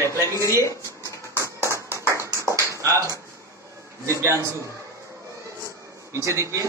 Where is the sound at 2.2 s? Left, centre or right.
Right.